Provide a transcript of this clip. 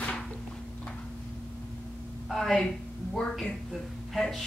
I work at the pet